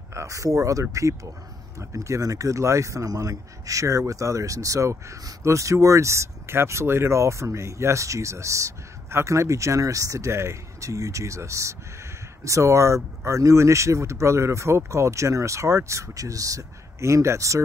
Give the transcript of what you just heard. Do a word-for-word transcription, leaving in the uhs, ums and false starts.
uh, for other people. I've been given a good life and I want to share it with others. And so those two words encapsulate it all for me. Yes, Jesus. How can I be generous today to you, Jesus? And so our, our new initiative with the Brotherhood of Hope called Generous Hearts, which is aimed at serving